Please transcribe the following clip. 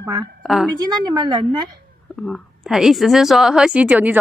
吧，没见到你们人呢。嗯，他意思是说喝喜酒你怎。